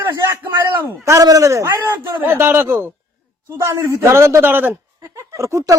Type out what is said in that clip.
এক মাইরালাম। কার মেরে নেবেন? মাইরালাম তোর। দাঁড়া কো। সুদানির ভিতরে। দাঁড়া দেন তো, দাঁড়া দেন। ওর কুত্তা।